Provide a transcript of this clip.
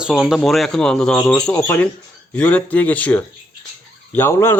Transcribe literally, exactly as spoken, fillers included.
Olan da mora yakın olan da daha doğrusu Opaline Violet diye geçiyor. Yavrular.